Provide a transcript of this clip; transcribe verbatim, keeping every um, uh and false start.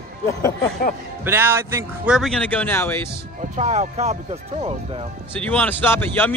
But now I think, where are we gonna go now, Ace? I'll try out Cobb because Turo's down. So do you want to stop at Yum?